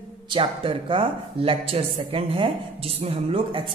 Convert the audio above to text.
Chapter का lecture second है, जिसमें हम लोग।